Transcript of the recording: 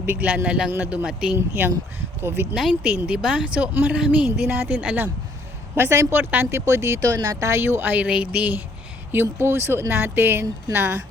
Bigla na lang na dumating yung COVID-19, di ba? So marami, hindi natin alam. Basta importante po dito na tayo ay ready. Yung puso natin na.